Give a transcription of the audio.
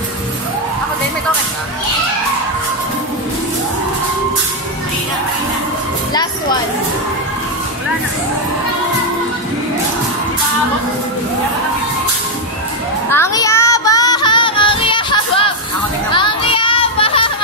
Ako din, may token ka? Last one. Wala na. Di ba abot? Ang yabang! Ang yabang! Ang yabang!